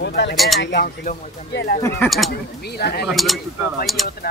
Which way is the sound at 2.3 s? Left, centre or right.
Left.